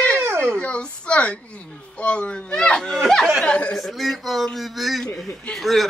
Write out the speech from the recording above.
Yo, son, you following me over here. Sleep on me, B. For real.